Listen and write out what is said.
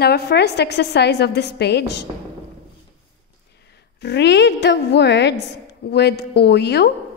Our first exercise of this page, read the words with OU.